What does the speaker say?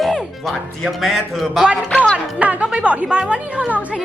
หวานเจี๊ยบแม่เธอบ้า วันก่อนนางก็ไปบอกที่บ้านว่านี่เธอลองใช้